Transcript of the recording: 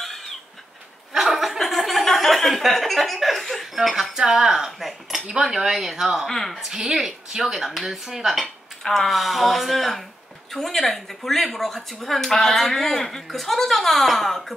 그럼 각자 네. 이번 여행에서 제일 기억에 남는 순간. 아. 저는 종훈이랑 이제 볼일 보러 같이 부산 가지고 그 선우정아 그.